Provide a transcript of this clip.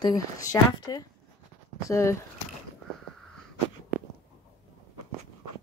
The shaft here. So.